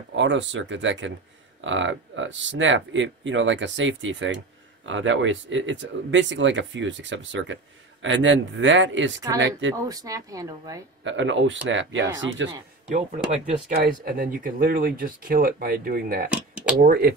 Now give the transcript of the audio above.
Auto circuit that can snap, it, you know, like a safety thing. That way it's basically like a fuse, except a circuit. And then that is connected. An O-snap handle, right? An O-snap, yeah. So you open it like this, guys, and then you can literally just kill it by doing that. Or if